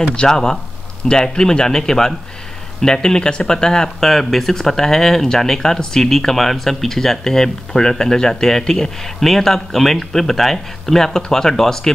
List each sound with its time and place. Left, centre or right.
0.1 s speech: centre